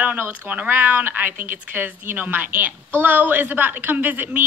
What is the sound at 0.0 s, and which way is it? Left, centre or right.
A woman's voice, right.